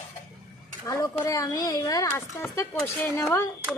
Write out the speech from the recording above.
ভালো করে আমি এবার আস্তে আস্তে কষিয়ে নেব।